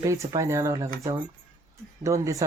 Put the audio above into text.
प्यायचं पाणी आणावं लागत जाऊन 2 दिवसात.